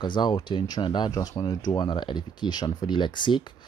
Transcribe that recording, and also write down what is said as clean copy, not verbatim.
Because out here in Trinidad, I just want to do another edification for the sake.